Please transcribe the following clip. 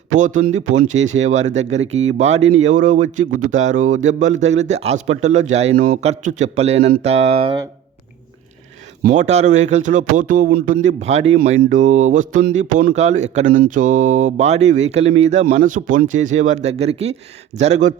పోతుంది ఫోన్ చేసేవారి దగ్గరికి. బాడీని ఎవరో వచ్చి గుద్దుతారు, దెబ్బలు తగిలితే హాస్పిటల్లో జాయిను, ఖర్చు చెప్పలేనంత. మోటారు వెహికల్స్లో పోతూ ఉంటుంది బాడీ మైండు, వస్తుంది ఫోన్ కాల్ ఎక్కడి నుంచో. బాడీ వెహికల్ మీద, మనసు ఫోన్ చేసేవారి దగ్గరికి. జరగ.